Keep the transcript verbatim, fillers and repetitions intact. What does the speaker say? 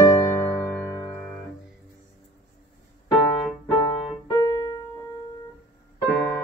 (no speech)